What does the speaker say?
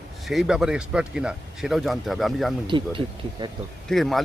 সেই ব্যাপারে এক্সপার্ট কিনা সেটাও জানতে হবে। আপনি জানবেন কি করে? ঠিক ঠিক ঠিক একদম। ঠিক আছে।